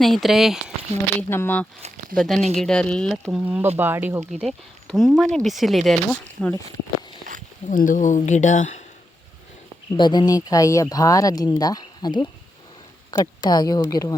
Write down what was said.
ಸ್ನೇಹಿತರೆ ನೋಡಿ, ನಮ್ಮ ಬದನೆ ಗಿಡ ಎಲ್ಲ ತುಂಬ ಬಾಡಿ ಹೋಗಿದೆ. ತುಂಬಾ ಬಿಸಿಲಿದೆ ಅಲ್ವಾ? ನೋಡಿ, ಒಂದು ಗಿಡ ಬದನೆಕಾಯಿಯ ಭಾರದಿಂದ ಅದು ಕಟ್ಟಾಗಿ ಹೋಗಿರುವ.